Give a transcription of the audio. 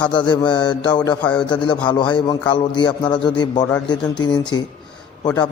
সাদা যেটা ওইটা দিলে ভালো হয়, এবং কালো দিয়ে আপনারা যদি বর্ডার দিতেন 3 ইঞ্চি, ওটা।